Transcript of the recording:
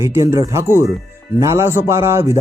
Hitendra Thakur, Nalasopara.